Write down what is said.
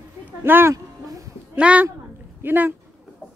Na. Na. Yun na.